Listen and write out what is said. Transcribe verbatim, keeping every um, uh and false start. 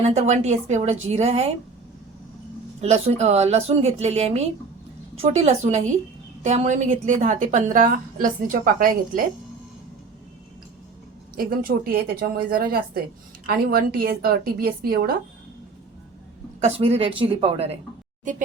त्यानंतर one T S P एवढं जिरं आहे. लसूण अ, लसूण घेतलेली आहे मी, छोटी लसूण आहे, त्यामुळे मी घेतले दहा ते पंधरा लसणीच्या पाकळ्या घेतले. एकदम छोटी आहे त्याच्यामुळे जरा जास्त आहे. आणि one T S T B S P एवढं काश्मीरी red chilli powder आहे. ते.